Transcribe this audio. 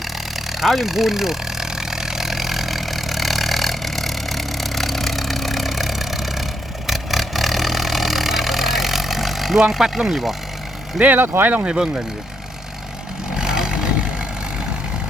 ขาวจนพูนอยู่ ลวงปัดลงนี่บ่ เด้ เราถอยลงให้เบิ่งเลยนี่